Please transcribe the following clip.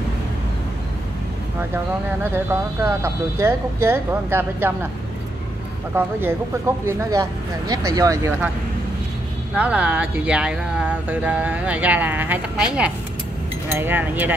Rồi chào con nghe, nó sẽ có cặp đồ chế, cốt chế của con K700 nè. Bà con có về rút cái cốt zin nó ra, nhét này vô là vừa thôi. Nó là chiều dài từ này ra là 2 tấc mấy nha. Này ra là nhiêu đây?